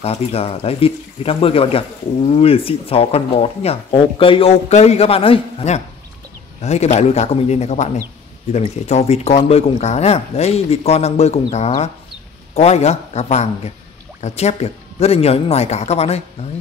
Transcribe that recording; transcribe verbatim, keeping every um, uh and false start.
Và bây giờ đấy, vịt, vịt đang bơi kìa bạn kìa. Ui, xịn sò con bò thế nhỉ. Ok ok các bạn ơi nha. Đấy, cái bãi nuôi cá của mình đây này các bạn này. Bây giờ mình sẽ cho vịt con bơi cùng cá nhá. Đấy, vịt con đang bơi cùng cá coi kìa, cá vàng kìa, cá chép kìa, rất là nhiều những loài cá các bạn ơi. Đấy.